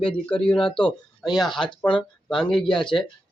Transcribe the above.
બે દીકરીઓના તો અહીંયા હાથ પણ ભાંગી ગયા છે.